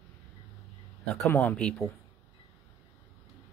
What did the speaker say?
Now come on, people.